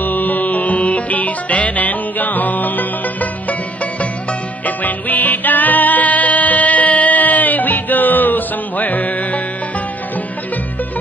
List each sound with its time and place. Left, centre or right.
0.0 s music: left